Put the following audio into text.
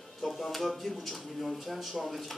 Toplamda 1,5 milyonken şu andaki